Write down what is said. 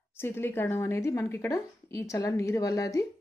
శీతలీకరణం అనేది మనకి ఇక్కడ ఈ చల్లని నీరు వల్ల అది.